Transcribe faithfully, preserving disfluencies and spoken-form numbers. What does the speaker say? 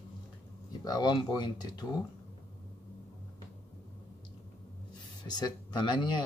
يبقى واحد point اتنين في ستة تمانية.